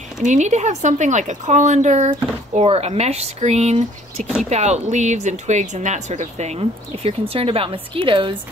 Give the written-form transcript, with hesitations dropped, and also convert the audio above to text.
And you need to have something like a colander or a mesh screen to keep out leaves and twigs and that sort of thing. If you're concerned about mosquitoes,